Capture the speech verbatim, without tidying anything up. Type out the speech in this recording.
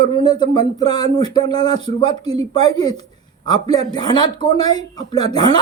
करूनच मंत्र अनुष्ठानाला सुरुवात केली पाहिजेच. आपल्या ध्यानात कोण आहे? आपल्या ध्यानात.